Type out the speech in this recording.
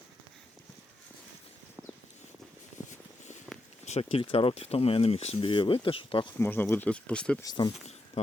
Ще кілька років тому я не міг собі уявити, що так от можна буде спуститись там.